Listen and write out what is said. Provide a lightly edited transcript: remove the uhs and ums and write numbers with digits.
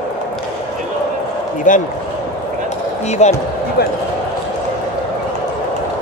Iván. Iván. Iván.